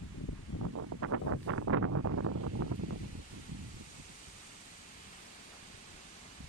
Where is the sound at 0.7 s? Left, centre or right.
Right.